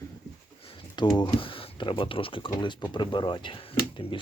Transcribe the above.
То треба трошки кролиць поприбирати. Тим більше.